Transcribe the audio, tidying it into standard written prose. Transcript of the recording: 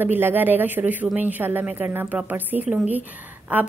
अभी लगा रहेगा शुरू शुरू में, इंशाल्लाह मैं करना प्रॉपर सीख लूँगी। आप।